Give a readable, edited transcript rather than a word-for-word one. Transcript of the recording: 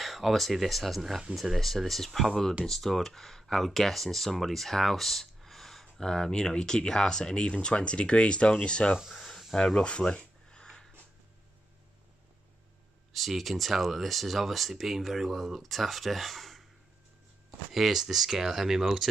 Obviously this hasn't happened to this, so this has probably been stored, I would guess, in somebody's house. You know, you keep your house at an even 20 degrees, don't you? So roughly. So you can tell that this has obviously been very well looked after. Here's the scale Hemi motor.